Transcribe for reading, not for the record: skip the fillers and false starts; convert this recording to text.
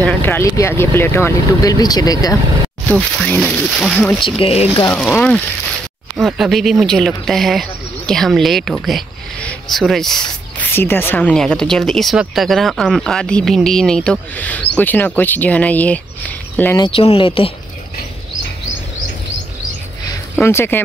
Trolley भी आ गई प्लेटों वाली, ट्यूबवेल भी चलेगा। तो फाइनली पहुंच गए गाँव। और अभी भी मुझे लगता है कि हम लेट हो गए, सूरज सीधा सामने आ गया। तो जल्दी इस वक्त तक ना हम आधी भिंडी नहीं तो कुछ ना कुछ जो है ना ये लाइनें चुन लेते। उनसे कहें।